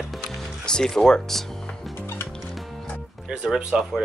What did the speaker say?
Let's see if it works. Here's the RIP software.